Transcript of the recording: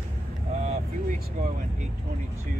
A few weeks ago I went 8:22.